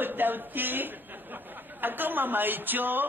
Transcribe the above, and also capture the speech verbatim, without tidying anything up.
Está usted? ¿Cómo me ha hecho?